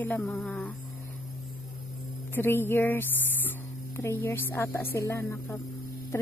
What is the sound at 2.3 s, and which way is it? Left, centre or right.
A woman's voice, centre.